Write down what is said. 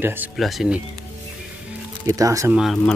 Udah sebelah sini kita sama.